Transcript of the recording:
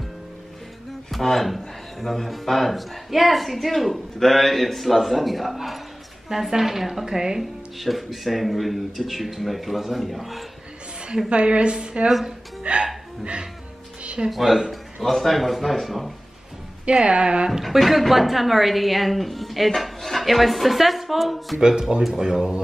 Fan. I don't have fan. Yes, you do. Today it's lasagna. Lasagna, okay. Chef Hussein will teach you to make lasagna. Say by yourself. Chef. Well, last time was nice, no? Yeah, we cooked one time already and it was successful. But olive oil.